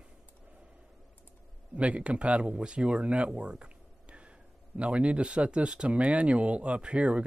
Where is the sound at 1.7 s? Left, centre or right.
Right.